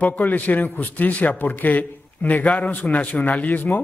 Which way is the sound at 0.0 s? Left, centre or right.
Left.